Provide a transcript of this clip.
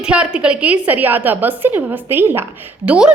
ವಿದ್ಯಾರ್ಥಿಗಳಿಗೆ ಸರಿಯಾದ ಬಸ್ಸಿನ ವ್ಯವಸ್ಥೆ ಇಲ್ಲ. ದೂರ.